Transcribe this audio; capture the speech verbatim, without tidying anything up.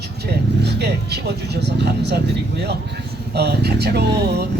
축제 크게 키워주셔서 감사드리고요. 어, 다채로운.